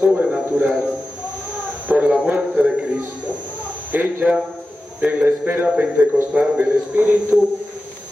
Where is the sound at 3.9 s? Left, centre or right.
Right.